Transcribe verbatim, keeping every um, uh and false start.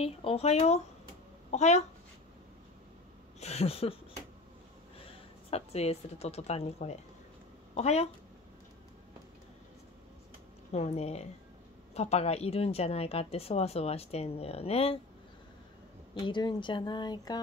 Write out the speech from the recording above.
おはよう。おはよう。撮影すると途端にこれ。おはよう。もうね、パパがいるんじゃないかってそわそわしてんのよね。いるんじゃないか。